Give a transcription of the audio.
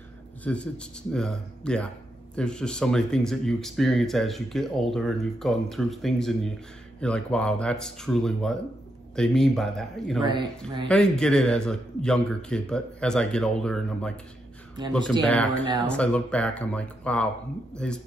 Yeah, there's just so many things that you experience as you get older and you've gone through things and you're like, wow, that's truly what they mean by that, you know? Right. I didn't get it as a younger kid, but as I get older and I'm like, looking back, as I look back, I'm like, wow, these